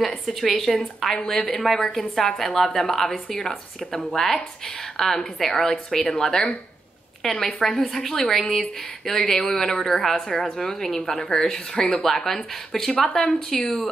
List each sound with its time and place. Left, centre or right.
0.0 s a woman's voice: centre
1.2 s a woman's voice: centre